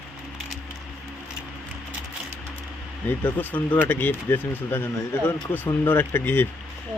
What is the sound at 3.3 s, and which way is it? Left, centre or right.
Speech, left.